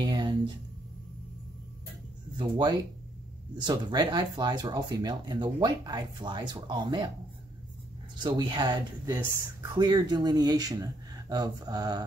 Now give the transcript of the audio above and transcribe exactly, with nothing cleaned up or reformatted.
And the white, so the red-eyed flies were all female and the white-eyed flies were all male. So we had this clear delineation of uh,